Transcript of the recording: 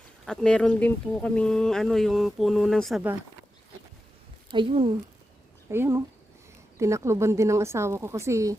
At meron din po kaming ano, yung puno ng saba. Ayun. Ayun oh. Tinakloban din ng asawa ko kasi.